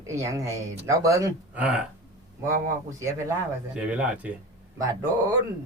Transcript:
อีหยังให้เราเบิ่ง บ่กูเสียเวลาว่าซั่น เสียเวลาติ บาดโดน